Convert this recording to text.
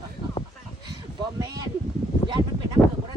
บ่แม่น ย่านมันเป็นน้ำเกิบบ่ได้